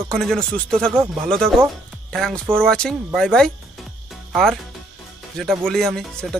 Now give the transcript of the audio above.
ততক্ষণের জন্য সুস্থ থাকো, ভালো থাকো। Thanks for watching, bye bye. আর যেটা বলি আমি সেটা।